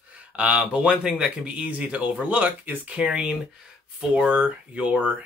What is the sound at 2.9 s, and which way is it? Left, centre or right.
Speech, centre.